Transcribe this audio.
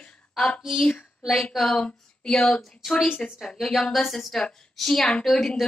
आपकी like your छोटी sister, your younger sister, she entered in the